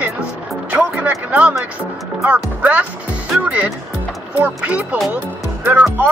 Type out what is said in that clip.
Token economics are best suited for people that are